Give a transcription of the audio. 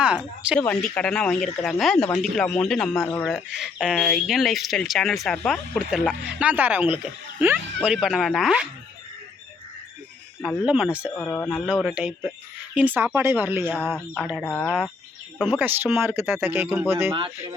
சரி, வண்டி கடனாக வாங்கியிருக்கிறாங்க. இந்த வண்டிக்குள்ள அமௌண்ட்டு நம்மளோட இகன் life style channel சார்பாக கொடுத்துடலாம். நான் தரேன் உங்களுக்கு. ஒரி பண்ண வேண்டாம். நல்ல மனசு, ஒரு நல்ல ஒரு டைப்பு. இன்னும் சாப்பாடே வரலையா? அடடா, ரொம்ப கஷ்டமாக இருக்குது தாத்தா கேட்கும்போது.